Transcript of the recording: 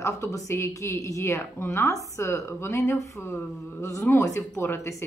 Автобуси, які є у нас, вони не в змозі впоратися.